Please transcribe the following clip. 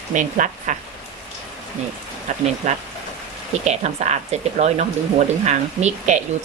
แมงพลัดค่ะ นี่ผัดแมงพลัด ที่แกะทำสะอาดเสร็จเรียบร้อยเนาะดึงหัวดึงหางมีแกะอยู่